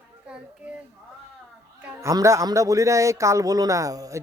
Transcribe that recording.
কালকে। আমরা বলি না এই কাল বলো না।